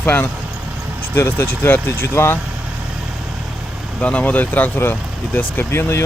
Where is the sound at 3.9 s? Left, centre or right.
Centre.